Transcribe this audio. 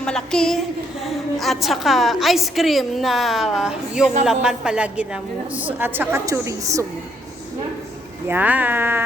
Malaki. At saka ice cream na yung laman pala ginamos. At saka chorizo. Yan.